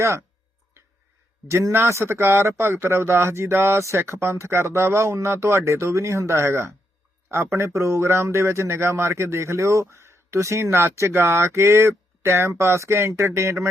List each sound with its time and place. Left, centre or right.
1.5 s a man's voice: right